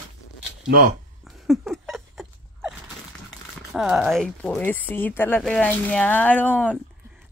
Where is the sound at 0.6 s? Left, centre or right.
Right.